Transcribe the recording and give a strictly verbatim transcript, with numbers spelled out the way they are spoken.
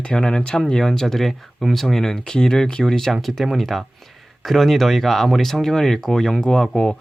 대언하는 참 예언자들의 음성에는 귀를 기울이지 않기 때문이다. 그러니 너희가 아무리 성경을 읽고 연구하고.